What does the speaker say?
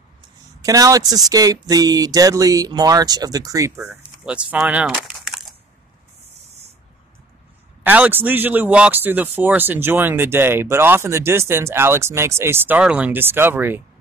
Can Alex escape the deadly march of the creeper? Let's find out. Alex leisurely walks through the forest enjoying the day, but off in the distance, Alex makes a startling discovery.